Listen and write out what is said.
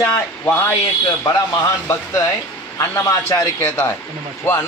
वहाँ एक बड़ा महान भक्त है, अन्नमाचार्य कहता है। वो।